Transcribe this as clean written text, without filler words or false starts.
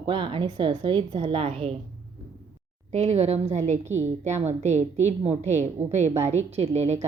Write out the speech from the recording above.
मोकळा आणि सळसळीत झाला आहे. तेल गरम झाले की त्यामध्ये 3 मोठे उभे बारीक चिरलेले.